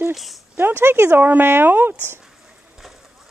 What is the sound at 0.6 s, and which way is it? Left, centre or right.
Speech, right.